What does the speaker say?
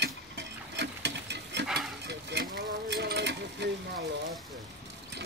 সেই মাল আছে।